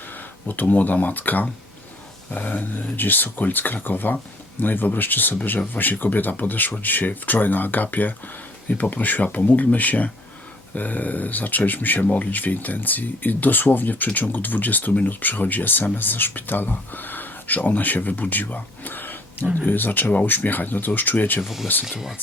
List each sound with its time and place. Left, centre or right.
0.1 s speech: left
21.4 s speech: centre